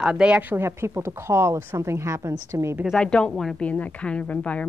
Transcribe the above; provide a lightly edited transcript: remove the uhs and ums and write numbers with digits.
They actually have people to call if something happens to me, because I don't want to be in that kind of environment.